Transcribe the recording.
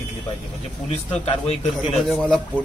घेतली पाहिजे? म्हणजे पोलीस तर कारवाई करतीलच. खरं म्हणजे मला.